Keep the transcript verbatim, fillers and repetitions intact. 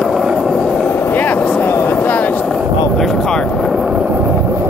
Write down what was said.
Yeah, so I thought I just... Oh, there's a car.